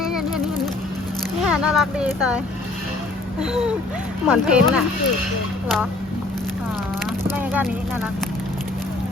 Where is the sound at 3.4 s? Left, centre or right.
Centre.